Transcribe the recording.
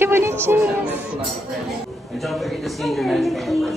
Que bonitinhos.